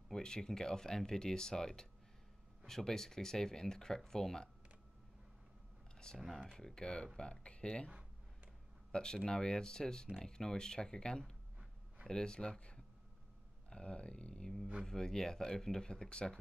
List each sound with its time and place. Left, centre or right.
0.1 s speech: centre
6.1 s speech: centre
6.4 s speech: centre
8.9 s speech: centre